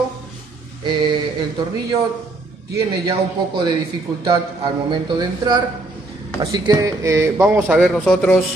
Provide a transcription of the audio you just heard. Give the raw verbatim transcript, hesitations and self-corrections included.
Eh, el tornillo tiene ya un poco de dificultad al momento de entrar, así que eh, vamos a ver nosotros.